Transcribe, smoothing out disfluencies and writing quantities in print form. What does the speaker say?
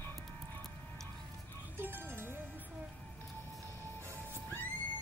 You looked in the mirror before?